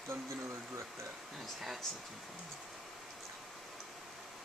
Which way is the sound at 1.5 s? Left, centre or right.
Centre.